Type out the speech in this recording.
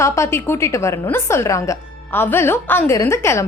காப்பாத்தி கூட்டிட்டு வரணும்னு சொல்றாங்க. அவளும் அங்கிருந்து கிளம்ப.